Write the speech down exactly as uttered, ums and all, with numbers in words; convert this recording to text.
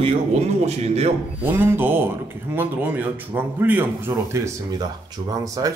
여기가 원룸 호실인데요. 원룸도 이렇게 현관 들어오면 주방 분리형 구조로 되어 있습니다. 주방 사이즈.